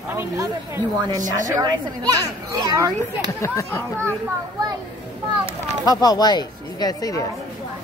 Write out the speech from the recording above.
I mean, other You want another one? She already sent me the money. Yeah. She already sent me the money. Papa, wait. You guys see this?